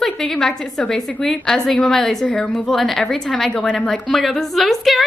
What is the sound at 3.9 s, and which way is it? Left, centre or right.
A woman's voice, centre.